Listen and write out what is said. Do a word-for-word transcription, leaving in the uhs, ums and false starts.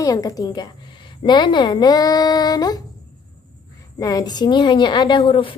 Yang ketiga, na na na na. Nah, di sini hanya ada huruf.